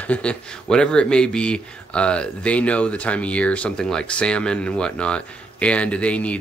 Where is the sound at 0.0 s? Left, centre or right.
Centre.